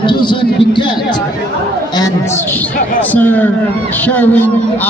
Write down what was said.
Jason Biquet and Sir Sherwin.